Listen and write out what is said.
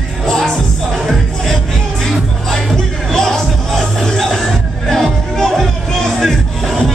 Lots of stuff. It's MED for life. We lost to us. You know we are Boston.